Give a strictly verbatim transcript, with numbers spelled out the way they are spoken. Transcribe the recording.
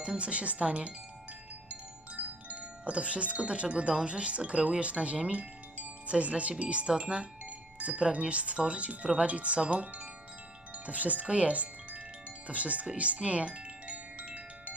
Tym, co się stanie. Oto wszystko, do czego dążysz, co kreujesz na ziemi, co jest dla ciebie istotne, co pragniesz stworzyć i wprowadzić sobą, to wszystko jest, to wszystko istnieje.